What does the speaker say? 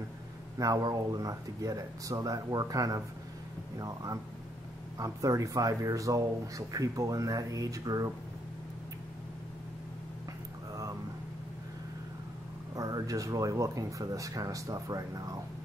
Now we're old enough to get it. So that we're kind of, you know, I'm 35 years old, so people in that age group are just really looking for this kind of stuff right now.